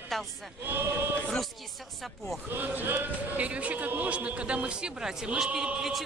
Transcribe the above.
Топтался русский сапог. Я говорю, вообще как можно, когда мы все братья, мы же переплетены.